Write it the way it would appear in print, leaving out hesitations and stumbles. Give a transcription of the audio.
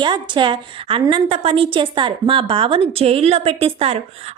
అన్నంత పని చేస్తారు, మా బావను జైల్లో పెట్టిస్తారు.